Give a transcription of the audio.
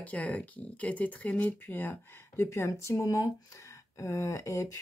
Qui a été traînée depuis un petit moment. Et puis